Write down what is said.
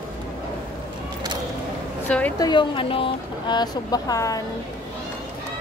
So ito yung ano, subahan.